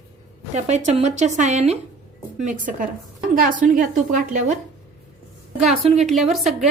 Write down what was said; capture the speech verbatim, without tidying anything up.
त्यापायी चम्मचच्या साहाय्याने मिक्स करा. घासून घ्या तूप घातल्यावर. घासून घेतल्यावर सगळ्या.